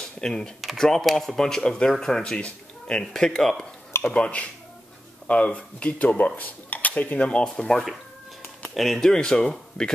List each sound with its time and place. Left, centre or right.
0.0 s computer keyboard: centre
0.6 s speech: centre
2.3 s speech: centre
4.1 s speech: left
7.4 s speech: centre